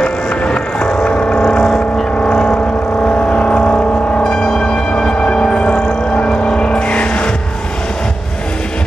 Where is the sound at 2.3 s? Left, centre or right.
Centre.